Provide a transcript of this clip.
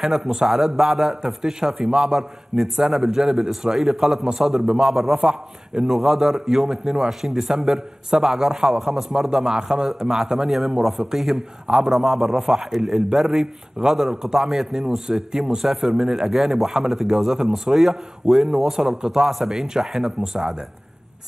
مساعدات بعد تفتيشها في معبر نتسانا بالجانب الإسرائيلي. قالت مصادر بمعبر رفح أنه غادر يوم 22 ديسمبر 7 جرحى و5 مرضى مع 8 من مرافقيهم عبر معبر رفح البري. غادر القطاع 162 مسافر من الأجانب وحملة الجوازات المصرية، وأنه وصل القطاع 70 شاحنة مساعدات.